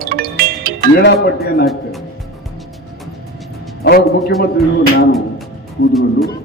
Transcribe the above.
ವೇಳಾಪಟ್ಟಿಯನ್ನು ಹಾಕ್ತೇವೆ. ಅವಾಗ ಮುಖ್ಯಮಂತ್ರಿಗಳು ನಾನು ಕೂತ್ಕೊಂಡು.